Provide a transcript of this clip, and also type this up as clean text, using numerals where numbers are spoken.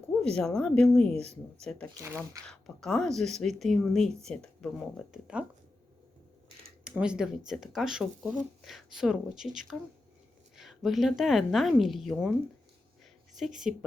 Взяла білизну. Це так я вам показую свої таємниці, так би мовити, так? Ось дивіться, така шовкова сорочечка. Виглядає на мільйон. Сексі.